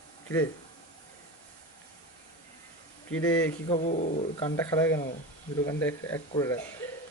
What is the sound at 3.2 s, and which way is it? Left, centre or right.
Speech, centre.